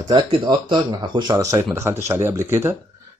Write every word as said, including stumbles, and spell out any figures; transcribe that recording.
اتاكد أكتر، أنا هخش على site ما دخلتش عليه قبل كده.